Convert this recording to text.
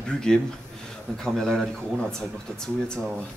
Debüt geben. Dann kam ja leider die Corona-Zeit noch dazu jetzt, aber.